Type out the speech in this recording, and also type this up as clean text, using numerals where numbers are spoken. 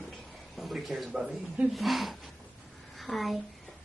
Nobody cares about me. Hi.